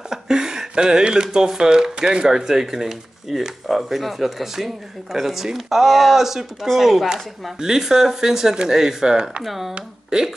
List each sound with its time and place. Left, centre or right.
0.1 s speech: centre
9.4 s speech: centre
9.8 s speech: centre